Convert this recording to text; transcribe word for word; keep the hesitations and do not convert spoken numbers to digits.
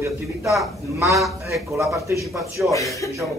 Di attività, ma ecco, la partecipazione, diciamo.